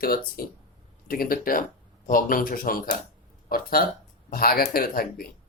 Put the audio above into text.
পাচ্ছি এটা কিন্তু একটা ভগ্নাংশ সংখ্যা, অর্থাৎ ভাগ আকারে থাকবে।